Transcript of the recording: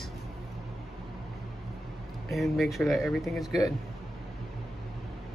And make sure that everything is good.